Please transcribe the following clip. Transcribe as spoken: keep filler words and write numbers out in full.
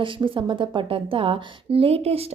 ಲಕ್ಷ್ಮಿ ಸಂಬಂಧಪಟ್ಟಂಥ ಲೇಟೆಸ್ಟ್.